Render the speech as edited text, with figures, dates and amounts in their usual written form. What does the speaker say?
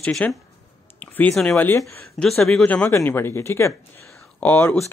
Registration fees होने वाली है जो सभी को जमा करनी पड़ेगी, ठीक है। और उसके